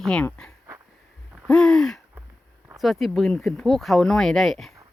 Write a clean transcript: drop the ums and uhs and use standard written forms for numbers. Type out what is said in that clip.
แห้ง ส่วนสิบืนขึ้นภูเขาน้อยได้